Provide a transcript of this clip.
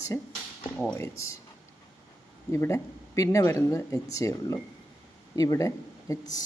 HOH. ഇവിടെ പിന്നെ വരുന്നത് HA ഉള്ളൂ. ഇവിടെ H.